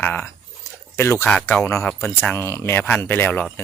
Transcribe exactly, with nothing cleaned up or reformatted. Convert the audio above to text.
อ่า เป็นลูกค้าเก่าเนาะครับเพิ่นสั่งแม่พันธุ์ไปแล้วรอบหนึง.